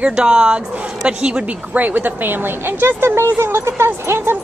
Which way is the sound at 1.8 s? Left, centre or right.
Right.